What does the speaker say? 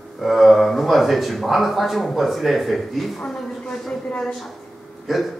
Număr decimal, facem împărțire efectiv. 1,3 perioada 7. Cât?